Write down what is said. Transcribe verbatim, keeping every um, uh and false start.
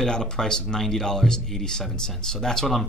Out a price of ninety dollars and eighty-seven cents. So that's what I'm